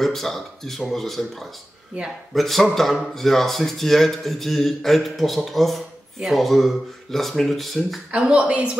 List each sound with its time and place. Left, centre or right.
0.0 s speech: centre
8.1 s a man's voice: right